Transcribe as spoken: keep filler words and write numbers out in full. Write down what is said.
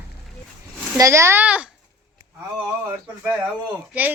દાદા. આવો આવો હરપલભાઈ, આવો. જય.